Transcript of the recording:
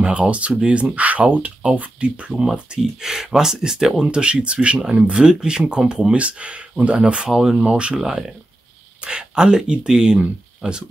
Herauszulesen, schaut auf Diplomatie. Was ist der Unterschied zwischen einem wirklichen Kompromiss und einer faulen Mauschelei? Alle Ideen, also